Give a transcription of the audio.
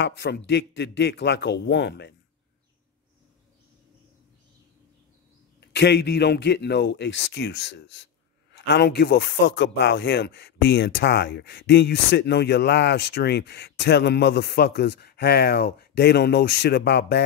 From dick to dick like a woman. KD don't get no excuses. I don't give a fuck about him being tired. Then you sitting on your live stream telling motherfuckers how they don't know shit about basketball.